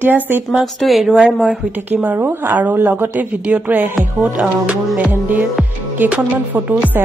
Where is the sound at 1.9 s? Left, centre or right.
Right.